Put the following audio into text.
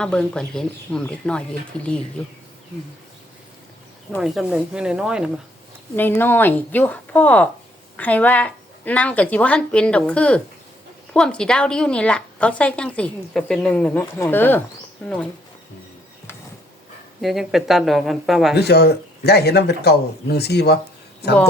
เบิ่งก่อนเห็นอุ้มเด็กน้อยยืนที่ดีอยู่ น้อยจำเลยไม่น้อยๆนะมา น้อยๆอยู่พ่อให้ว่านั่งก็สิบ่ทันเป็นดอกคือพ่วมสีดาวดิ้วนี่ล่ะเอาใส่จังสิ ก็เป็นหนึ่งน่ะเนาะน้อย เออ น้อยเดี๋ยวยังไปตัดดอกกันป้าไว้ หรือจะเอาย้ายเห็นนำเป็น914บ่สาม